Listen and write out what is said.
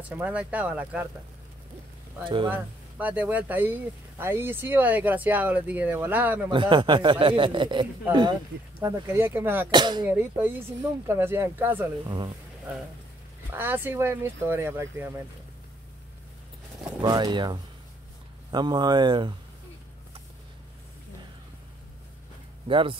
Semana estaba la carta. Vaya, sí. Va de vuelta, ahí sí iba desgraciado, les dije, de volada me mandaron para mi país, les dije. Ajá. Cuando quería que me sacara el dinerito, ahí sí nunca me hacían caso, les dije. Ajá. Así fue mi historia prácticamente. Vaya. Vamos a ver. Garza.